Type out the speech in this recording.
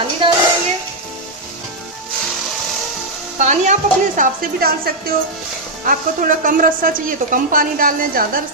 पानी डाल देंगे। पानी आप अपने हिसाब से भी डाल सकते हो, आपको थोड़ा कम रस्सा चाहिए तो कम पानी डाल लें, ज़्यादा।